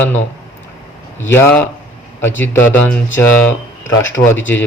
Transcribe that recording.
मित्रांनो, या अजितदादांच्या राष्ट्रवादीचे जे